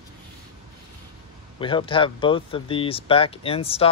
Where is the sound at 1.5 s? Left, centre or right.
Centre.